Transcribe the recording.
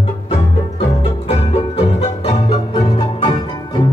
(no speech)